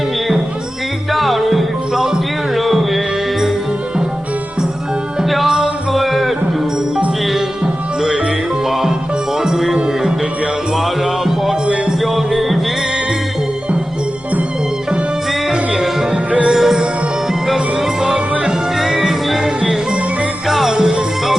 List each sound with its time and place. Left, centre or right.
1.1 s music: centre
5.5 s music: centre
5.9 s music: centre
9.4 s music: centre
11.0 s music: centre
15.4 s music: centre
18.0 s music: centre
20.5 s music: centre
20.7 s music: right